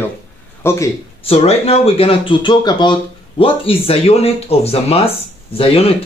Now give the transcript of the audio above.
Okay, so right now we're gonna to talk about what is the unit of the mass, the unit.